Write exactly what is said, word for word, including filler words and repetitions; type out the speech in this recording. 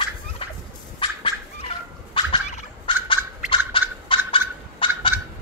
(no speech)